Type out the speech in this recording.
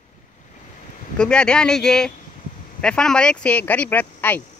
कृपया ध्यान दीजिए, प्लेटफॉर्म नंबर 1 से गरीब रथ आई।